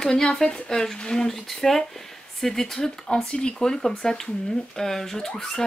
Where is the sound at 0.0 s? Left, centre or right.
Centre.